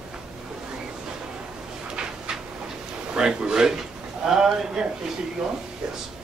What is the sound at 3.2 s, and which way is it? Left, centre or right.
A man's voice, centre.